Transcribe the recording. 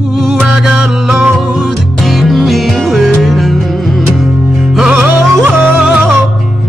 I got love to keep me waiting. Oh, oh.